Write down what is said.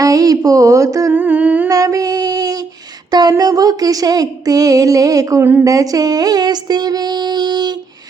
అయిపోతున్నవి, తనువుకి శక్తి లేకుండా చేస్తివి.